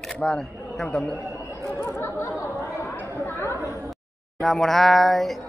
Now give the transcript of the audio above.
Ba này, thêm một tấm nữa. Nào, 1 2.